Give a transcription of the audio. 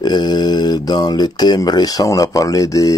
Dans les thèmes récents, on a parlé des